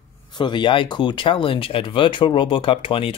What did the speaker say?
For the iCool Challenge at Virtual RoboCup 2020.